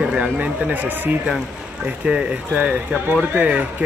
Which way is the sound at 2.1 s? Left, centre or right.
Centre.